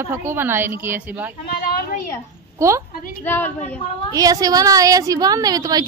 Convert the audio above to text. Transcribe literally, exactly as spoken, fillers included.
को बनाए इनकी ऐसी बात? हमारा राहुल भैया। को? राहुल भैया। ये ऐसे बना, ऐसी बांध दे तुम्हारी।